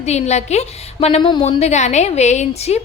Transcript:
దీనిలోకి మనము ముందుగానే వేయించి